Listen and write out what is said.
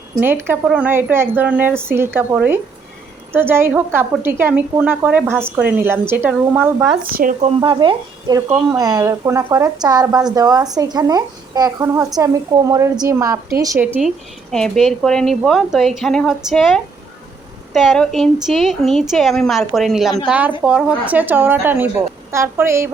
Net কাপড়ও নয়, এটা এক ধরনের সিল্ক কাপড়ই। তো যাই হোক, কাপড়টিকে আমি কোনা করে ভাঁজ করে নিলাম, যেটা রুমাল ভাঁজ সেরকমভাবে এরকম কোনা করে 4 ভাঁজ দেওয়া আছে এখানে। এখন হচ্ছে আমি কোমরের যে মাপটি সেটি বের করে নিব। তো এখানে হচ্ছে 13 ইঞ্চি নিচে আমি মার করে নিলাম, তারপর হচ্ছে চওড়াটা নিব। তারপর এই।